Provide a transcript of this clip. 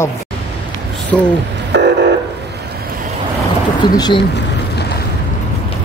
So after finishing.